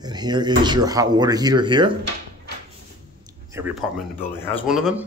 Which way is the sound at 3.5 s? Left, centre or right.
Centre.